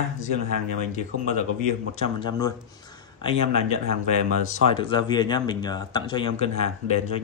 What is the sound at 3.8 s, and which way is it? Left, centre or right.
Speech, right.